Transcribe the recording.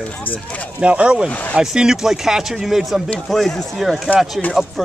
able to do. Now, Erwin, I've seen you play catcher. You made some big plays this year at catcher. You're up for